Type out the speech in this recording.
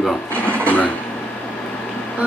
Right.